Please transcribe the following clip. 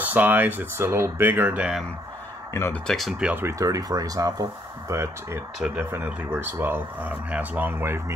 Size, it's a little bigger than, you know, the Tecsun PL330, for example, but it definitely works well. Has long wave.